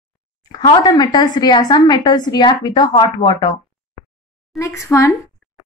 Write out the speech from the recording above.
How the metals react? Some metals react with the hot water. Next one.